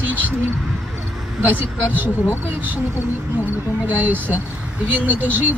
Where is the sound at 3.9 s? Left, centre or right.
Right.